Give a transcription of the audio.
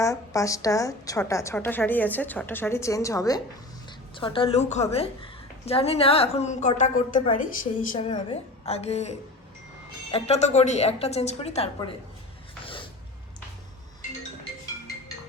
পাঁচটা, ছটা, ছটা শাড়ি আছে, ছটা শাড়ি চেঞ্জ হবে, ছটা লুক হবে। জানি না এখন কটা করতে পারি, সেই হিসাবে হবে। আগে একটা তো করি, একটা চেঞ্জ করি, তারপরে।